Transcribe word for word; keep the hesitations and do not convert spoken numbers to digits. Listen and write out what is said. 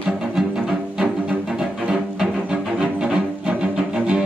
(no speech)